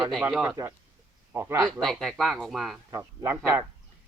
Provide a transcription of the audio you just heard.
แตกยอด ก็จะออกราก แตกรากออกมา ครับ หลังจาก